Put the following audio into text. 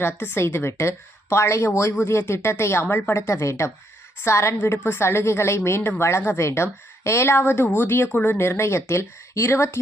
ரத்து செய்துவிட்டு பழைய ஓய்வூதிய திட்டத்தை அமல்படுத்த வேண்டும். சரண் விடுப்பு சலுகைகளை மீண்டும் வழங்க வேண்டும். ஏழாவது ஊதிய குழு நிர்ணயத்தில் 21.